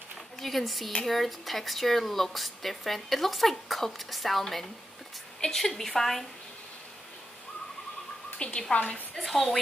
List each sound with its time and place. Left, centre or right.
0.4 s a woman's voice: centre
8.4 s speech: left
8.7 s a woman's voice: left
9.2 s a woman's voice: centre